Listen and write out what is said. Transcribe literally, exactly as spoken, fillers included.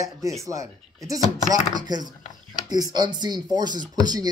This slider. It doesn't drop because this unseen force is pushing it.